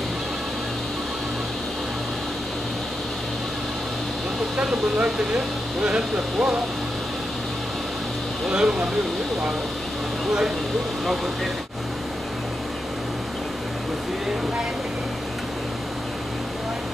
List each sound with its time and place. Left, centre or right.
4.6 s speech: right
8.5 s speech: centre